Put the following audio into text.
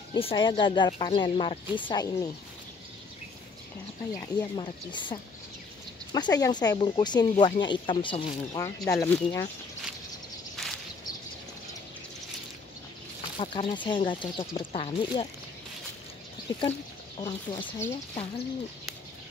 Ini saya gagal panen markisa ini. Kayak apa ya? Iya, markisa. Masa yang saya bungkusin buahnya hitam semua dalamnya? Apa karena saya nggak cocok bertani ya? Tapi kan orang tua saya tani.